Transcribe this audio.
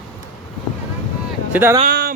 Sitaram.